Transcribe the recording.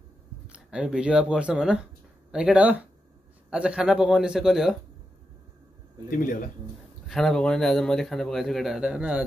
हामी video of गर्छौँ होइन। अनि केटा हो, आज खाना पकाउने चाहिँ कसले हो? तिमीले होला। खाना पकाउने आज मैले खाना पकाएको छु केटाहरूलाई होइन।